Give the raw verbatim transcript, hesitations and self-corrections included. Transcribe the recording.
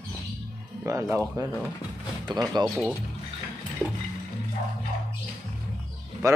Diba, lawak na, no? Ito ka nakaupo.